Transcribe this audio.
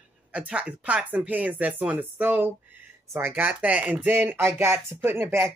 pots and pans that's on the stove. So I got that. And then I got to put in the back.